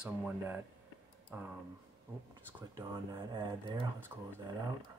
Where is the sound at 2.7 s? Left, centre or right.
Centre.